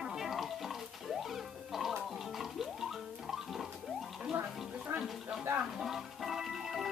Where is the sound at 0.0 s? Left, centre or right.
Centre.